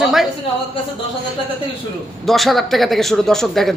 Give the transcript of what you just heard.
ভাই? আমাদের কাছে 10,000 টাকা থেকে শুরু। 10,000 টাকা থেকে শুরু। দর্শক দেখেন।